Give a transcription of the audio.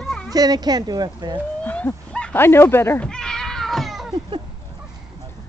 Tina can't do it there. I know better.